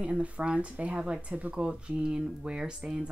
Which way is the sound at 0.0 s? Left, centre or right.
Right.